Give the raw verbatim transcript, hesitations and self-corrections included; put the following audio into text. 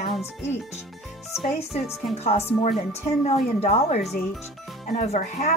Each. Spacesuits can cost more than ten million dollars each, and over half